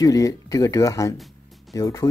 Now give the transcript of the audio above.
距离这个折痕留出。